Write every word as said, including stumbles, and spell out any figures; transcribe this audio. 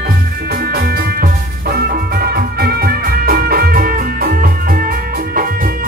(no speech)